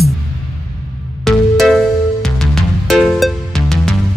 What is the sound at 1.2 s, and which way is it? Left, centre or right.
Music, centre.